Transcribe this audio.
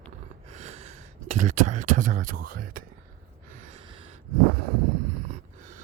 길을 잘 찾아가지고 가야 돼.